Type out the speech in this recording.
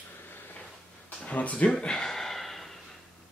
Let's do it.